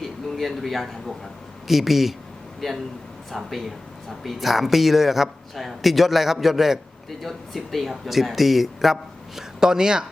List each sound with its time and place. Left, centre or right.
0.3 s a man's voice: centre
2.6 s a man's voice: centre
9.6 s speech: centre